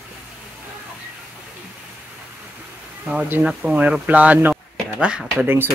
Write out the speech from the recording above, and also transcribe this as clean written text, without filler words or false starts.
Mao din akong eroplano. Tara, ato ding.